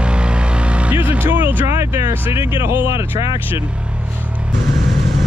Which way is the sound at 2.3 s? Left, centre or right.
Right.